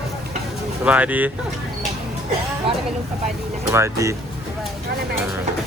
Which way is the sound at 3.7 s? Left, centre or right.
Centre.